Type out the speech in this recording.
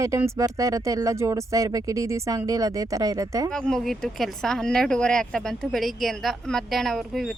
Items ಬರ್ತಾ ಇರುತ್ತೆ, ಎಲ್ಲ ಜೋಡಿಸ್ತಾ ಇರ್ಬೇಕು. ಇಡೀ ದಿವಸ ಅಂಗಡಿಯಲ್ಲಿ ಅದೇ ಥರ ಇರುತ್ತೆ. ಇವಾಗ ಮುಗೀತು ಕೆಲಸ, 12:30 ಆಗ್ತಾ ಬಂತು. ಬೆಳಿಗ್ಗೆಯಿಂದ ಮಧ್ಯಾಹ್ನವರೆಗೂ.